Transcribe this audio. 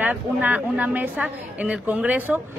Una mesa en el Congreso.